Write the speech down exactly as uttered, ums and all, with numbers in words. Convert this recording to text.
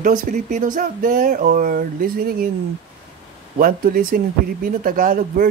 Those Filipinos out there or listening in, want to listen in Filipino Tagalog version.